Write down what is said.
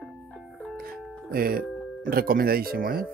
Recomendadísimo, ¿eh?